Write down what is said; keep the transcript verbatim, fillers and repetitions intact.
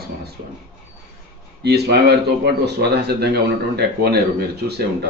మహాస్వామి. ఈ స్వామివారితో పాటు స్వతఃసిద్ధంగా ఉన్నటువంటి ఆ కోనేరు మీరు చూసే ఉంటారు.